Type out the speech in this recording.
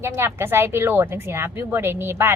ยับๆ ก็ใส่ไปโลดจั่งซี้นะ ปิวบ่ได้หนีบ้าน